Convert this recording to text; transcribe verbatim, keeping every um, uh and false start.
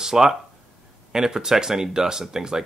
Slot, and it protects any dust and things like